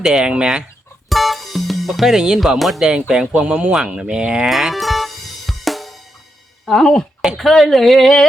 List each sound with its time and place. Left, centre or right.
0.0 s speech: centre
1.1 s music: centre
2.1 s speech: centre
2.8 s speech: centre
4.4 s music: centre
6.7 s speech: centre